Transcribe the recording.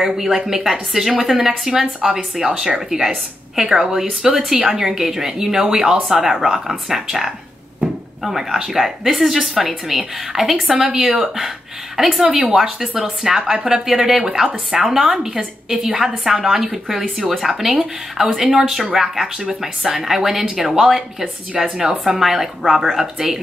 We like make that decision within the next few months, obviously I'll share it with you guys. Hey girl, will you spill the tea on your engagement? You know we all saw that rock on Snapchat. Oh my gosh, you guys, this is just funny to me. I think some of you watched this little snap I put up the other day without the sound on, because if you had the sound on, you could clearly see what was happening. I was in Nordstrom Rack actually with my son. I went in to get a wallet because, as you guys know from my like robber update